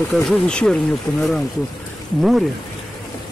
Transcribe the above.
Покажу вечернюю панорамку моря.